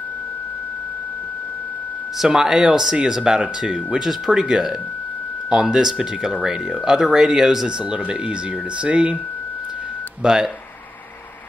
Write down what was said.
So my ALC is about a 2, which is pretty good on this particular radio. Other radios, it's a little bit easier to see, but